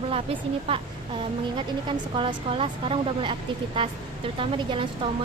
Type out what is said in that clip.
Berlapis ini Pak, mengingat ini kan sekolah-sekolah sekarang udah mulai aktivitas, terutama di Jalan Sutomo.